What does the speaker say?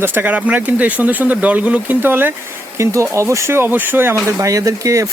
টাকা। আর আপনারা কিন্তু এই সুন্দর সুন্দর ডলগুলো কিনতে হলে কিন্তু অবশ্যই অবশ্যই আমাদের ভাইয়াদেরকে।